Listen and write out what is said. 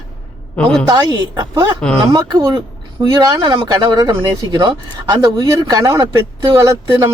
அவங்க தாய். அப்ப நமக்கு ஒரு உயிரான நம்ம கணவரை நம்ம நேசிக்கிறோம். அந்த உயிர் கணவனை பெத்து வளர்த்து நம்ம.